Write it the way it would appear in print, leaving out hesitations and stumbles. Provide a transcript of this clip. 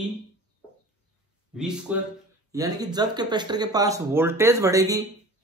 V square, यानी कि जब कैपेसिटर के पास वोल्टेज बढ़ेगी।